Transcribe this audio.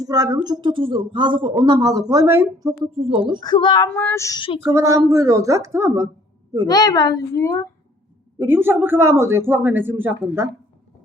Kurabiyemiz çok da tuzlu. Fazla, ondan fazla koymayın. Çok da tuzlu olur. Kıvamı şu şekilde. Kıvamı böyle olacak. Tamam mı? Böyle. Neye benziyor? Böyle yumuşak bir kıvam olacak. Kulak memesi yumuşaklığında.